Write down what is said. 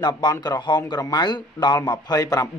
តំបន់ក្រហមក្រមៅដល់29។